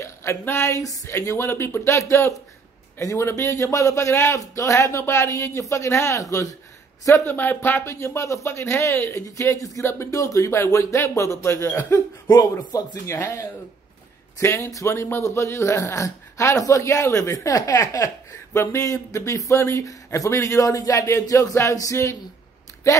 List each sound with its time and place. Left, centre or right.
0.0 s speech: left
7.2 s speech: left
7.8 s speech: left
13.0 s speech: left